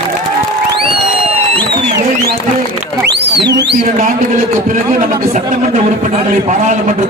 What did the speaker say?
எப்படி வேல் யாத்திரை 22 ஆண்டுகளுக்கு பிறகு நமக்கு சட்டமன்ற உறுப்பினர்களை பாராளுமன்ற.